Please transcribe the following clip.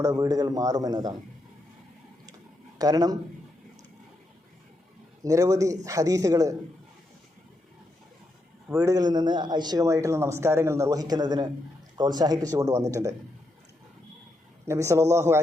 വീടുകൾ മാറുമെന്നതാണ്. കാരണം നിരവധി ഹദീസുകൾ വീടുകളിൽ നിന്ന് ഐച്ഛികമായിട്ടുള്ള നമസ്കാരങ്ങൾ നിർവഹിക്കുന്നതിന് പ്രോത്സാഹിപ്പിച്ചുകൊണ്ട് വന്നിട്ടുണ്ട്. നബി സല്ലല്ലാഹു.